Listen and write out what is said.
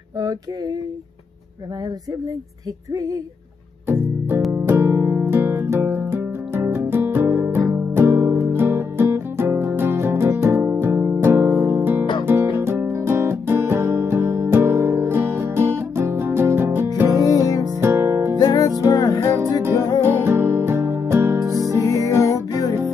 Okay. For my other siblings, take three. Dreams, that's where I have to go to see all beautiful.